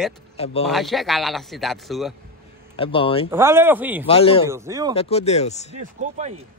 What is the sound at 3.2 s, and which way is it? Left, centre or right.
Speech, centre.